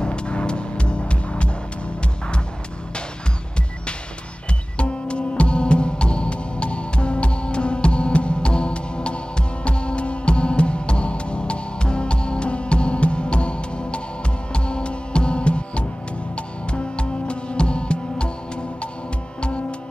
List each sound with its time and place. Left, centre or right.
0.0 s music: left
4.7 s music: left